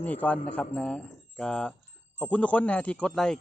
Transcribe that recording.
นี่ก่อนนะครับนะก็ขอบคุณทุกคนนะฮะที่กดไลค์